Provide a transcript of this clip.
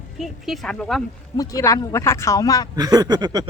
พี่สันบอกว่าเมื่อกี้ร้านหมูกระทะขาวมาก